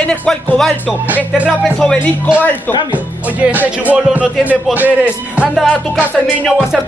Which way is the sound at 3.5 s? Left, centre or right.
Right.